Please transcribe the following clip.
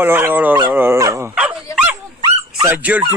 Oh là là là là là là. Ça gueule tout.